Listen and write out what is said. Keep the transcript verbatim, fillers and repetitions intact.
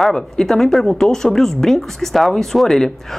Barba e também perguntou sobre os brincos que estavam em sua orelha.